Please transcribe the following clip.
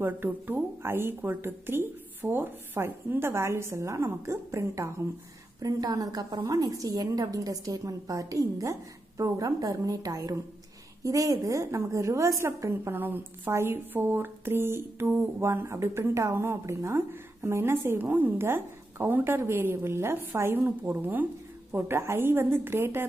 To 2, I equal to 3, 4, 5 இந்த values எல்லாம் நமக்கு பிரிண்ட் ஆகும். பிரிண்ட் ஆனதுக்கப்புறமா நெக்ஸ்ட் எண்ட் அப்படிங்கிற ஸ்டேட்மெண்ட் பார்த்து இங்கே ப்ரோக்ராம் டெர்மினேட் ஆயிரும். இதே இது நமக்கு ரிவர்ஸில் பிரிண்ட் பண்ணணும், 5 4 3 2 1 அப்படி பிரிண்ட் ஆகணும் அப்படின்னா நம்ம என்ன செய்வோம், இங்கே கவுண்டர் வேரியபிளில் 5னு போடுவோம். போட்டு ஐ வந்து கிரேட்டர்